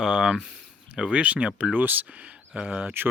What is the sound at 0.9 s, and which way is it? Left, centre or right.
Speech, right.